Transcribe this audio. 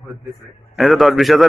এই তো 10-20 হাজার।